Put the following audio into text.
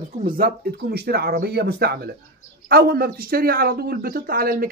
بتكون بالظبط تكون مشتري عربية مستعملة. أول ما بتشتريها على طول بتطلع على.